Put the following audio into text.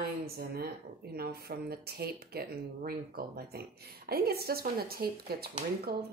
Lines in it, you know, from the tape getting wrinkled, I think. I think it's just when the tape gets wrinkled.